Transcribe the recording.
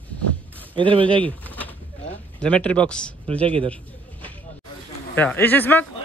इधर मिल जाएगी geometry box, मिल जाएगी इधर। क्या इस इसमें?